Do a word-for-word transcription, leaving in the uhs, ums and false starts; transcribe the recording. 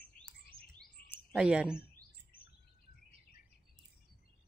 Ayan.